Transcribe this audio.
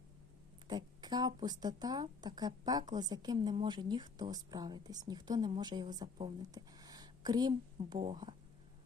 Така пустота, таке пекло, з яким не може ніхто справитись, ніхто не може його заповнити, крім Бога.